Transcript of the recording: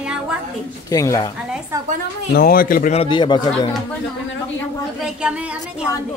¿Quién la? A la esta, ¿cuándo vamos a ir? No, es que los primeros días va a ser de... Los primeros días. Que a mediados.